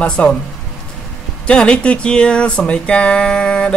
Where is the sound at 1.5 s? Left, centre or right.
Left.